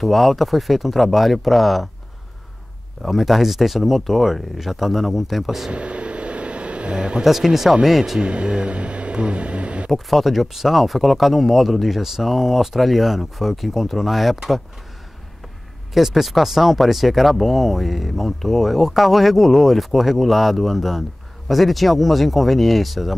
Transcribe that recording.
Alta, foi feito um trabalho para aumentar a resistência do motor, já está andando há algum tempo assim. Acontece que inicialmente, por um pouco de falta de opção, foi colocado um módulo de injeção australiano, que foi o que encontrou na época, que a especificação parecia que era bom e montou. O carro regulou, ele ficou regulado andando. Mas ele tinha algumas inconveniências.